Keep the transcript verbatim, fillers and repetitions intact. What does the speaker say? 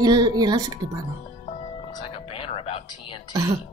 Il, il langsung ke depan. Looks like a banner about T N T.